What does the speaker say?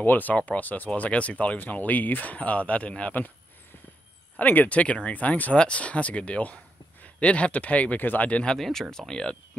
What his thought process was. I guess he thought he was going to leave. That didn't happen. I didn't get a ticket or anything, so that's a good deal. I did have to pay because I didn't have the insurance on it yet.